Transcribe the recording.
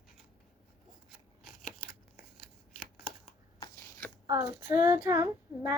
6 tamam. Ben